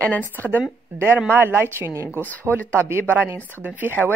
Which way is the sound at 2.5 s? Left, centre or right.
Right.